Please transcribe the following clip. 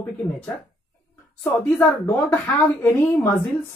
In nature. So these are don't have any muscles.